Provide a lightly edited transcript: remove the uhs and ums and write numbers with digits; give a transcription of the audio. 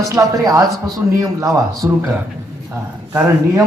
नसला तरी आजपासून नियम लावा, सुरू करा. कारण नियम.